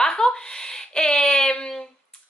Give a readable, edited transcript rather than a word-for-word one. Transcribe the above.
Abajo.